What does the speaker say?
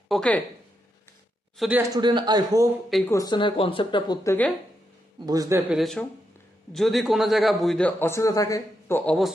Okay, so dear student, I hope এই কোশ্চেনের কনসেপ্টটা প্রত্যেকে বুঝতে পেরেছো। যদি কোনো জায়গায় বুঝতে অসুবিধা থাকে তো অবশ্যই।